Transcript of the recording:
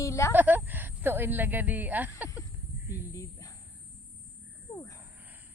Tuin lagadi ah. Bilib.